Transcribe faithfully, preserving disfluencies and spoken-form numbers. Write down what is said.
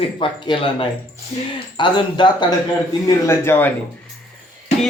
स्वयंपाक केला नाही अजून, दाताड काढती निर्लज्जवानी. ती.